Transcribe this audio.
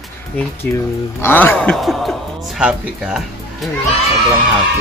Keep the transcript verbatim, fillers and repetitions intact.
Thank you. Ah! Happy ka? Sobrang happy.